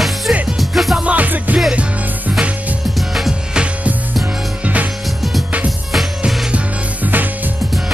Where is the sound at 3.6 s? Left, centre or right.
Centre.